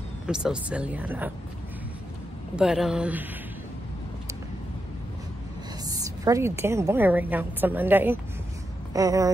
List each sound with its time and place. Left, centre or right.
0.3 s speech: centre
2.5 s speech: centre
5.9 s a woman's voice: centre